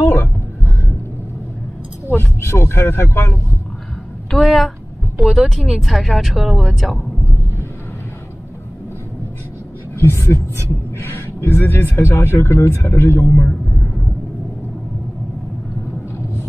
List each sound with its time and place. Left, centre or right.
2.1 s speech: left
4.3 s speech: centre
6.7 s speech: centre
9.9 s speech: left
12.2 s speech: left